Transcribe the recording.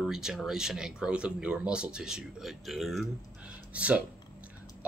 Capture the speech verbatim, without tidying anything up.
Regeneration and growth of newer muscle tissue. Uh, so,